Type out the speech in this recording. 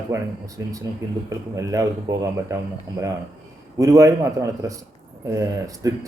വേണമെങ്കിൽ മുസ്ലിംസിനും ഹിന്ദുക്കൾക്കും എല്ലാവർക്കും പോകാൻ പറ്റാവുന്ന അമ്പലമാണ്. ഗുരുവായൂർ മാത്രമാണ് ഇത്ര സ്ട്രിക്റ്റ്.